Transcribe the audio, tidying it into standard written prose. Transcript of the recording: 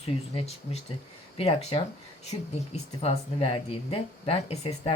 Su yüzüne çıkmıştı. Bir akşam Schuschnigg istifasını verdiğinde ben SS'ler.